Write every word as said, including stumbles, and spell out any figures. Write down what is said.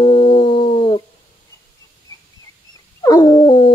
(no speech)